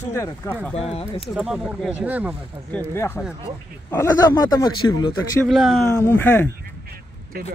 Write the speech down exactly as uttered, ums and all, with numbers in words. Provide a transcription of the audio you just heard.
מסודרת, ככה. צמה מאורגנת. שניהם אבל. כן, ביחד. אבל עזוב, מה אתה מקשיב לו? תקשיב למומחה.